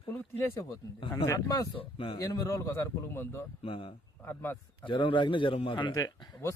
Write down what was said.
పులుగు తినేసే పోతుంది. అడ్వాన్స్ 8 రోజులకు ఒకసారి పులుగు మందు అడ్వాన్స్. జ్వరం రాకినా జ్వరం మాత్రం. అంతే.